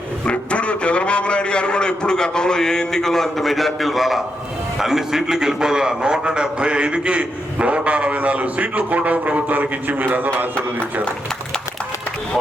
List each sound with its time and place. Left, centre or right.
0.3 s a man's voice: left; by 10.3 s right